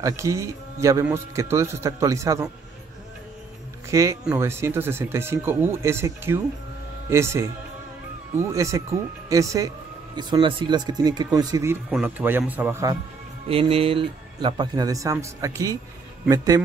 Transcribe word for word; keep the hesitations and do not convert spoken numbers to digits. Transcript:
Aquí ya vemos que todo esto está actualizado. G novecientos sesenta y cinco U S Q S, U S Q S son las siglas que tienen que coincidir con lo que vayamos a bajar en el, la página de SAMS. Aquí metemos.